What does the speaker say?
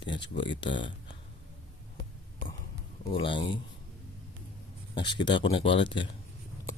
Ya, coba kita ulangi. Next kita connect wallet ya.